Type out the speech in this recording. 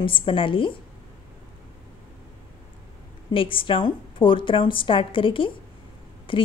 बना लिए। Next round, fourth round start करेंगे। 3।